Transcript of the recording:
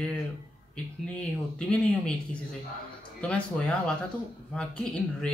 इतनी होती भी नहीं उम्मीद किसी से। तो मैं सोया हुआ था तो वाकई इन।